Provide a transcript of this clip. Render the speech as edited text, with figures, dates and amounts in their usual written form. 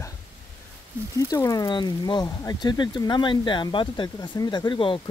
뒤쪽으로는 뭐 절벽 좀 남아있는데 안 봐도 될 것 같습니다. 그리고.